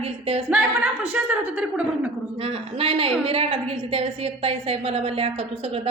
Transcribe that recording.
गेली त्यावेळेस. नाही, पण आपण शेजारी होतो तरी कुठं भांडणं करू होतो. हा, नाही नाही, मी रानात गेली त्यावेळेस एक ताई साहेब मला म्हणले, अक्का तू सगळं.